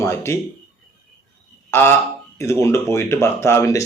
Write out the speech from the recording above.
മാറ്റി ആ ഇത് കൊണ്ടുപോയിട്ട് ഭർത്താവിന്റെ.